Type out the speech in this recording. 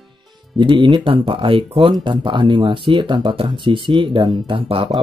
Jadi ini tanpa icon, tanpa animasi, tanpa transisi, dan tanpa apa.